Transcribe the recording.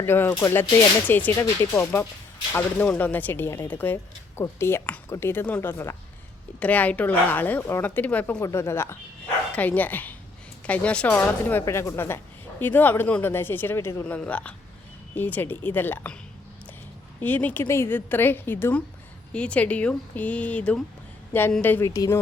കൊല്ലത്ത് എന്റെ ചേച്ചിയുടെ വീട്ടിൽ പോകുമ്പം അവിടുന്ന് കൊണ്ടുവന്ന ചെടിയാണ് ഇതൊക്കെ. കൊട്ടിയത്ത് നിന്ന് കൊണ്ടുവന്നതാണ്. ഇത്രേ ആയിട്ടുള്ള ആൾ ഓണത്തിന് പോയപ്പം കൊണ്ടുവന്നതാണ്. കഴിഞ്ഞ വർഷം ഓണത്തിന് പോയപ്പോഴാണ് കൊണ്ടുവന്നത്. ഇതും അവിടുന്ന് കൊണ്ടുവന്നത്, ചേച്ചിയുടെ വീട്ടിൽ നിന്ന് കൊണ്ടുവന്നതാണ് ഈ ചെടി. ഇതല്ല ഈ നിൽക്കുന്ന ഇത് ഇത്രയും, ഇതും ഈ ചെടിയും ഈ ഇതും ഞാൻ എന്റെ വീട്ടിൽ നിന്ന്.